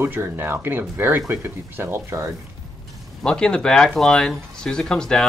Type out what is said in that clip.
Sojourn now, getting a very quick 50% ult charge. Monkey in the back line. Souza comes down.